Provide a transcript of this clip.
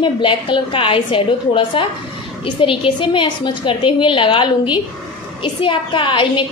मैं black colour का eye shadow थोड़ा सा इस तरीके से मैं स्मच करते हुए लगा लूँगी। इससे आपका आई।